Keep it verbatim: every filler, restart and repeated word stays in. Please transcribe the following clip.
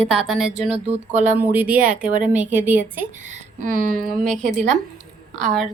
তাতানের জন্য দুধ কলা মুড়ি দিয়ে একেবারে মেখে দিয়েছি, মেখে দিলাম। আর।